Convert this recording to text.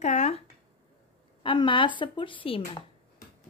A massa por cima.